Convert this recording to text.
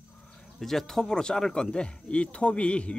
이제 톱으로 자를 건데, 이 톱이